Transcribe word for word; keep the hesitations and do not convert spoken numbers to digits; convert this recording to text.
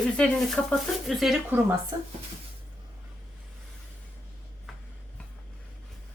Üzerini kapatın, üzeri kurumasın.